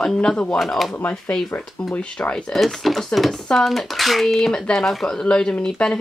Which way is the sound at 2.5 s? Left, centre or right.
Centre.